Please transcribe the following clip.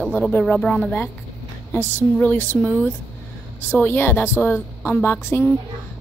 A little bit of rubber on the back. And it's really smooth. So yeah, that's what unboxing.